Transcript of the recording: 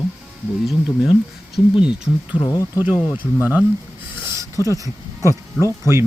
뭐 이 정도면 충분히 중투로 터져 줄 만한, 터져 줄 걸로 보입니다.